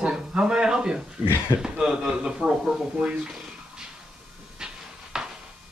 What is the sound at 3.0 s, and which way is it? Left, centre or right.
Speech, right.